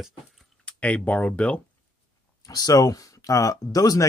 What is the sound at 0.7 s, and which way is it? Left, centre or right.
Speech, left.